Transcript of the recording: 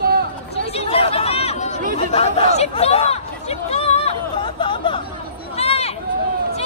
정신 차려! 10초! 10초! 8, 7.